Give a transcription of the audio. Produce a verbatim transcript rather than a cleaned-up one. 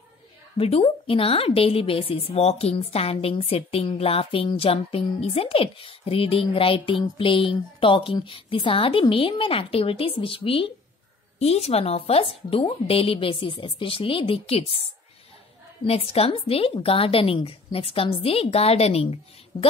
We do in our daily basis. Walking, standing, sitting, laughing, jumping, isn't it? Reading, writing, playing, talking. These are the main, main activities which we, each one of us, do daily basis, especially the kids. Next comes the gardening. Next comes the gardening.